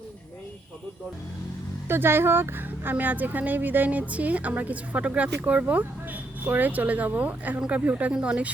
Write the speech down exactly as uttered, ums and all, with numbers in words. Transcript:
তো যাই হোক, আমি আজ এখানেই বিদায় নিচ্ছি। আমরা কিছু ফটোগ্রাফি করব, করে চলে যাব। এখনকার ভিউটা কিন্তু অনেক।